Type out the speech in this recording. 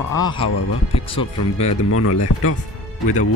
R, however, picks up from where the Mono left off, with a